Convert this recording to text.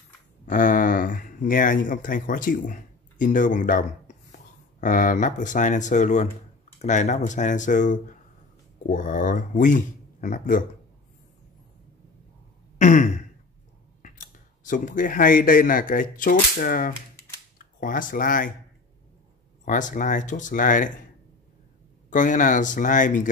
Nghe những âm thanh khó chịu. Inner bằng đồng, lắp được silencer luôn. Cái này lắp được silencer của Wii lắp được. Súng có cái hay đây là cái chốt khóa slide, chốt slide đấy, có nghĩa là slide mình.